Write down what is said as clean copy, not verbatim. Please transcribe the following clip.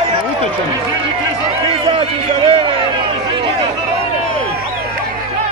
Izađite iz arene! Izađite iz arene!